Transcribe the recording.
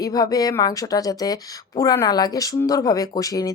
এইভাবে মাংসটা যাতে পুরা না লাগে সুন্দরভাবে কষিয়ে নিতে।